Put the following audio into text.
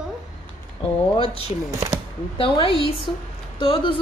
Ótimo! Então é isso. Todos